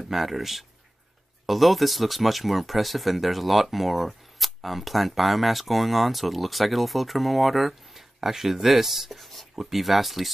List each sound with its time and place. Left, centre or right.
0.1 s speech: centre
9.2 s writing: centre
9.6 s speech: centre